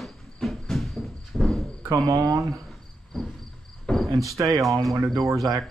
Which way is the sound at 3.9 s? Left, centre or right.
Left.